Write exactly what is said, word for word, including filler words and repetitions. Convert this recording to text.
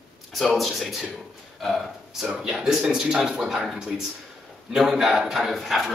So let's just say two. Uh, so yeah, this spins two times before the pattern completes. Knowing that, we kind of have to